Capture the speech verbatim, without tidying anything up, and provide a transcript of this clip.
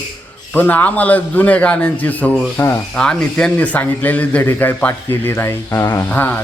पण आम्हाला जुन्या गाण्यांची सवय. हा. आम्ही त्यांनी सांगितलेली धडे काही पाठ केली नाही. हा, हा. हा.